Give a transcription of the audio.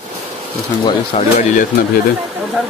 तो संगवारी साड़ी वाड़ी लेथन अभी दे।